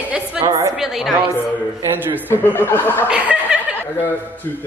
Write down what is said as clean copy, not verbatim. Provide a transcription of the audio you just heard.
This one's really nice. Andrew's turn. I got two things.